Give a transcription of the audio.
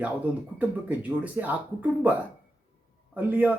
ಯಾವುದೋ ಒಂದು ಕುಟುಂಬಕ್ಕೆ ಜೋಡಿಸಿ ಆ ಕುಟುಂಬ ಅಲ್ಲಿಯ.